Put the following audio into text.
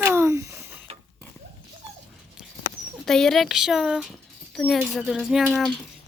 No. Tutaj Reksio, to nie jest za duża zmiana.